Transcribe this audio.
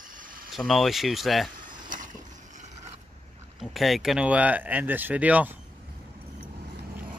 So no issues there. Okay, going to end this video.